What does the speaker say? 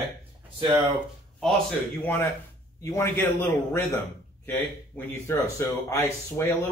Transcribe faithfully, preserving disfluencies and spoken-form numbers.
So also you wanna, you wanna get a little rhythm, okay, when you throw. So I sway a little.